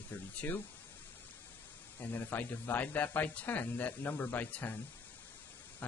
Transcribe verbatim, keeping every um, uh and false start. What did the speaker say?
thirty-two. And then if I divide that by ten, that number by ten,